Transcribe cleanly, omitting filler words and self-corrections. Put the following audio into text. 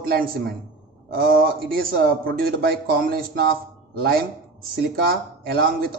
Portland cement. It is produced by combination of lime, silica along with